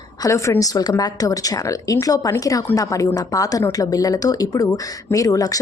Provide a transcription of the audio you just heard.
Hello friends, welcome back to our channel. ఇంట్లో పనికి రాకుండా పడి ఉన్న పాత నోట్ల బిళ్ళలతో ఇప్పుడు మీరు 1,00,000.